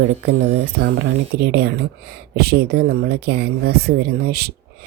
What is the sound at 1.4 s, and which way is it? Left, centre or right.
Speech, right.